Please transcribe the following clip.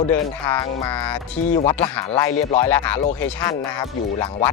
เดินทางมาที่วัดละหารไร่เรียบร้อยแล้วหา location นะครับอยู่หลังวัด